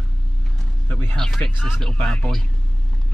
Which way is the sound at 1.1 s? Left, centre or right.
Centre.